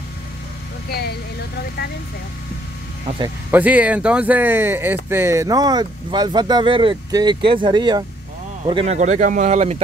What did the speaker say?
Porque el otro está bien feo. No sé. Pues sí, entonces, no, falta ver qué sería. Porque me acordé que vamos a dejar la mitad.